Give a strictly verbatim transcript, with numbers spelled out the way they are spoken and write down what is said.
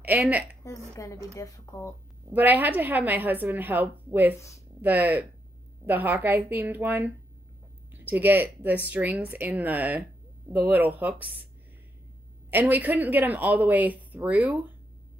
And this is gonna be difficult. But I had to have my husband help with the, the Hawkeye themed one to get the strings in the, the little hooks. And we couldn't get them all the way through.